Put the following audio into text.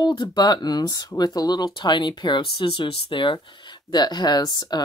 Buttons with a little tiny pair of scissors there that has